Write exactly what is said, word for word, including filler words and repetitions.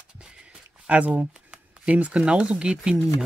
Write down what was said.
Also, wem es genauso geht wie mir.